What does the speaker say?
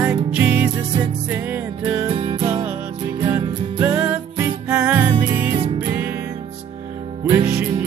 Like Jesus and Santa Claus, we got love behind these beards. Wishing.